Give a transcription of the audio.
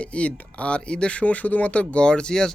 ঈদ, আর ঈদের সময় শুধুমাত্র গর্জিয়াস।